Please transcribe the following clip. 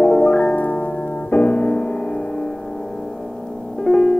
(no speech)